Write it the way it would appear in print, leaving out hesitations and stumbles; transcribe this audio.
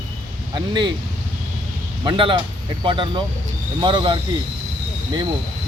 అన్ని మండల హెడ్ క్వార్టర్లో ఎంఆర్ఓ గారికి మేము.